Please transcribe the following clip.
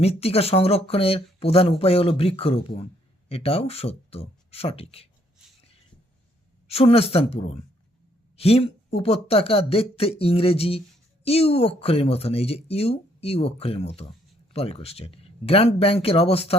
মৃত্তিকা সংরক্ষণের প্রধান উপায় হলো বৃক্ষরোপণ, এটাও সত্য, সঠিক। শূন্যস্থান পূরণ। হিম উপত্যকা দেখতে ইংরেজি ইউ অক্ষরের মতন, এই যে ইউ, ইউ অক্ষরের মতো। পরের কোশ্চেন, গ্র্যান্ড ব্যাংকের অবস্থা।